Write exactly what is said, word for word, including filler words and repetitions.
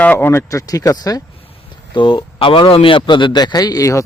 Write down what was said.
অনেকটা ঠিক আছে। তো আবারও আমি আপনাদের দেখাই, এই হচ্ছে।